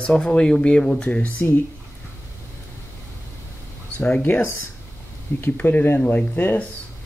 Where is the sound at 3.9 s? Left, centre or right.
Left.